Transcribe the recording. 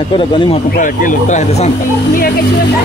Me acuerdo cuando íbamos a comprar aquí los trajes de Santa. Mira qué chulo.